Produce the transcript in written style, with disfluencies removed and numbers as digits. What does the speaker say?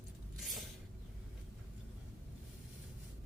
(no speech)